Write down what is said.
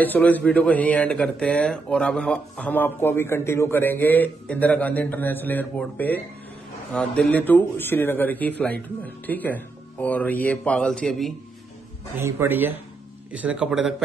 चलो इस वीडियो को यहीं एंड करते हैं और अब हम आपको अभी कंटिन्यू करेंगे इंदिरा गांधी इंटरनेशनल एयरपोर्ट पे दिल्ली टू श्रीनगर की फ्लाइट में, ठीक है। और ये पागल सी अभी यहीं पड़ी है, इसने कपड़े तक।